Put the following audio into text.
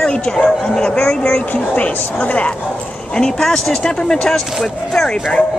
Very gentle, and he got a very, very cute face. Look at that. And he passed his temperament test with very, very